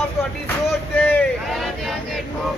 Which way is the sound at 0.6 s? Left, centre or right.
Centre.